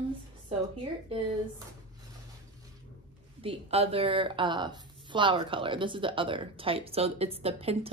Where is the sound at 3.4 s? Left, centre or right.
Centre.